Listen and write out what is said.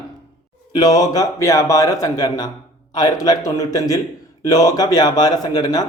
ലോക വ്യാപാര സംഘടന. 1995-ൽ ലോക വ്യാപാര സംഘടന.